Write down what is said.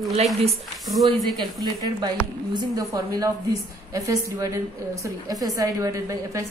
Like this, rho is calculated by using the formula of this Fs divided, sorry, FSI divided by